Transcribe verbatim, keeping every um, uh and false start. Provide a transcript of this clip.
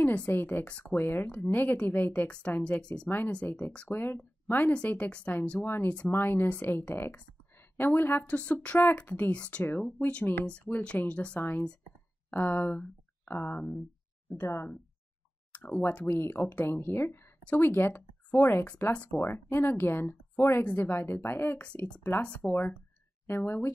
Minus eight x squared, negative eight x times x is minus eight x squared, minus eight x times one, it's minus eight x. And we'll have to subtract these two, which means we'll change the signs of um, the what we obtain here. So we get four x plus four, and again, four x divided by x, it's plus four. And when we